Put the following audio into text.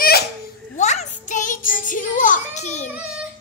One stage to walking.